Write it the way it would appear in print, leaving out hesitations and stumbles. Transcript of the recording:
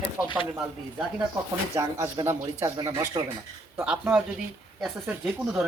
কোম্পানির মাল দিই, যা কিনা কখনোই জাং আসবে না, মরিচ আসবে না, নষ্ট হবে না। তো আপনারা যদি এসএসের যে কোনো ধরনের।